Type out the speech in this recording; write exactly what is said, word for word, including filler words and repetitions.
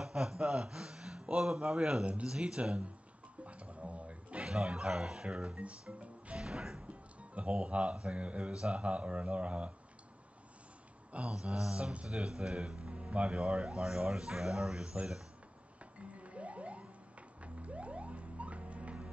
What about Mario then? Does he turn? I don't know, like, I'm not entirely sure. It's the whole hat thing, it was that hat or another hat. Oh man. It's something to do with the Mario, Mario Odyssey, I never really played it.